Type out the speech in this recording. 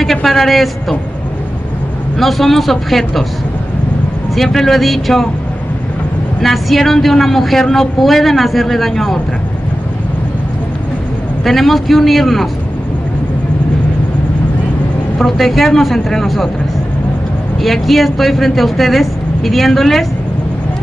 Que parar esto. No somos objetos. Siempre lo he dicho, nacieron de una mujer, no pueden hacerle daño a otra. Tenemos que unirnos, protegernos entre nosotras. Y aquí estoy frente a ustedes pidiéndoles.